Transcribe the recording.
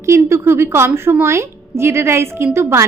কিন্তু খুবই কম সময়ে জিরে রাইস কিন্তু।